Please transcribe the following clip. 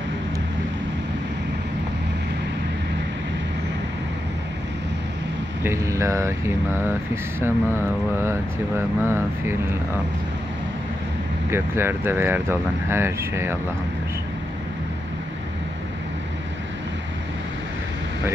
Lillahi ma fis semavati ve ma fil ard. Göklerde ve yerde olan her şey Allah'ındır.